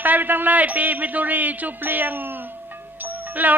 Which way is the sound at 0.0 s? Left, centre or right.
Right.